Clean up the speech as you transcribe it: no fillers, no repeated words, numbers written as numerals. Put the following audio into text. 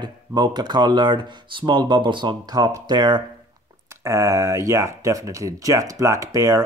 Mocha colored, small bubbles on top there. Yeah, definitely jet black beer.